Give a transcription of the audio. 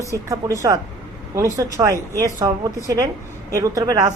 শিক্ষা পরিষদ 1906 এর সভাপতি ছিলেন? এর উত্তর হবে।